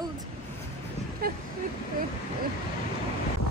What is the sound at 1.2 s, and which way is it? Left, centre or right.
Speech, right.